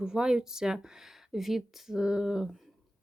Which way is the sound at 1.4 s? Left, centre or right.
Centre.